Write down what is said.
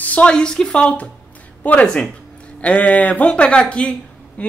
Só isso que falta. Por exemplo, vamos pegar aqui.